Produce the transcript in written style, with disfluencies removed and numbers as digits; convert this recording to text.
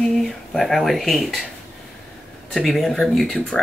But I would hate to be banned from YouTube forever.